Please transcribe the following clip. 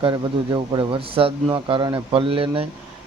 બધું દેવું પડે. વરસાદના કારણે પલળે નહીં.